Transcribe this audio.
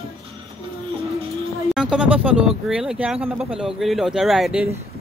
Can't come a Buffalo Grill. I can't come a Buffalo Grill without a ride.